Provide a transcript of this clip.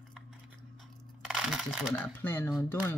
Which is what I plan on doing.